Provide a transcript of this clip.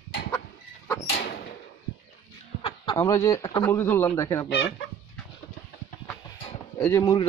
আমরা যে একটা মুরগি ধরলাম, দেখেন আপনারা, এই যে মুরগিটা।